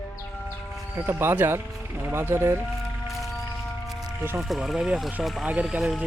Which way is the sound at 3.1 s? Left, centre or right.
Centre.